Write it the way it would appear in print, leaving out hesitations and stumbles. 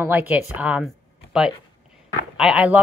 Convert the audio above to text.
Like it. But I love.